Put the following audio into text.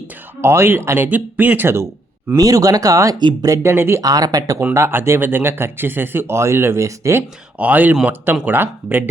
Oil అనేది పీల్చదు. మీరు గనక ఈ బ్రెడ్ అనేది ఆరపెట్టకుండా అదే విధంగా కట్ చేసేసి ఆయిల్లో వేస్తే ఆయిల్ మొత్తం కూడా బ్రెడ్.